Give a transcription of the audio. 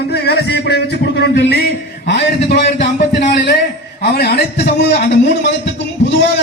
வந்து வேலை செய்யக்கூடிய வச்சு கொடுக்கணும்னு சொல்லி 1954 அவரை அனைத்து சமூக அந்த 3 மதத்துக்கும் பொதுவாக.